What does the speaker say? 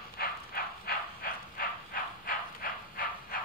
(no speech)